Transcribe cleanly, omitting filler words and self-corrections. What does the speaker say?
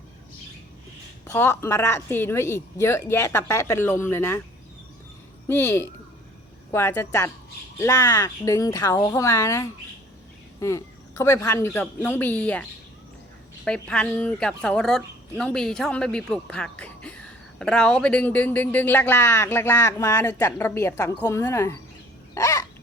เพาะมะระจีนไว้อีกเยอะแยะตะแปะเป็นลมเลยนะ นี่ กว่าจะจัดลากดึงเถาเข้ามานะ นี่เขาไปพันอยู่กับน้องบีอ่ะ ไปพันกับเสาวรสน้องบีช่องแม่บีปลูกผัก เราก็ไปดึงดึงดึงดึงลากลากลากลากมาเดี๋ยวจัดระเบียบสังคมซะหน่อย